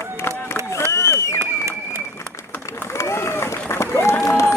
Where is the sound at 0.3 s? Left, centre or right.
Left.